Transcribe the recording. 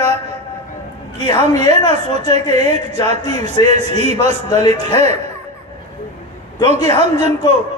कि हम ये ना सोचें कि एक जाति विशेष ही बस दलित है, क्योंकि हम जिनको